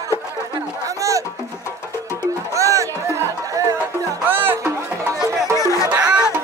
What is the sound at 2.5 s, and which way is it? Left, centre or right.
Music, right.